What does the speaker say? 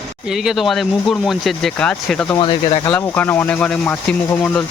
এদিকে তোমাদের মুকুট মঞ্চের যে কাজ সেটা তোমাদেরকে দেখালাম। ওখানে অনেক অনেক মাতৃ মুখমণ্ডল।